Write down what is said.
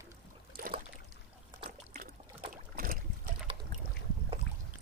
(no speech)